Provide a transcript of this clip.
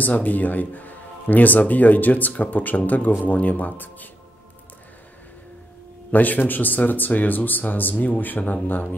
Zabijaj, nie zabijaj dziecka poczętego w łonie matki. Najświętsze Serce Jezusa, zmiłuj się nad nami.